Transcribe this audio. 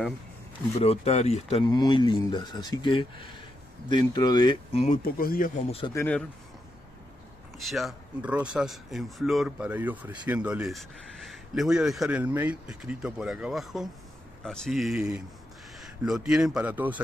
Brotar y están muy lindas, así que dentro de muy pocos días vamos a tener ya rosas en flor para ir ofreciéndoles. Les voy a dejar el mail escrito por acá abajo, así lo tienen para todos.